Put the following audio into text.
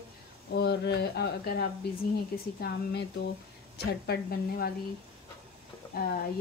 और अगर आप बिज़ी हैं किसी काम में तो झटपट बनने वाली। ये।